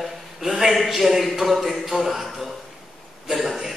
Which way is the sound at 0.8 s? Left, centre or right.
Centre.